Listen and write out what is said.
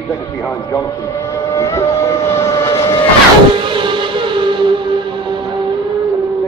Seconds behind Johnson.